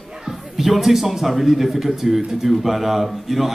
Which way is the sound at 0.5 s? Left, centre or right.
Centre.